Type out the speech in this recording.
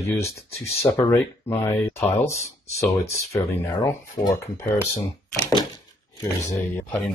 Used to separate my tiles, so it's fairly narrow. For comparison, here's a putty.